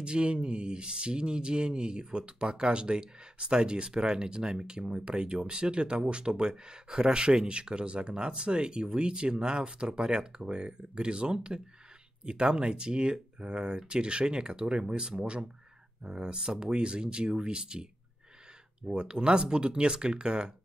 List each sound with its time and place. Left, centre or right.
0.0 s speech: right
18.9 s speech: right